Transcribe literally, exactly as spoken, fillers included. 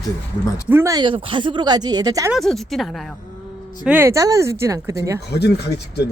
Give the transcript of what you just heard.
물만. 물 많이 줘서 과습으로 가지 얘들 잘라서 죽진 않아요. 지금 네, 잘라서 죽진 않거든요. 거진 가기 직전.